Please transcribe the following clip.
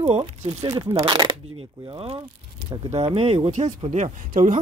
지금 새 제품 나가려고 준비 중에 있고요. 자, 그 다음에 요거 TS4인데요. 자, 우리.